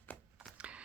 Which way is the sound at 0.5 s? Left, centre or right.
Centre.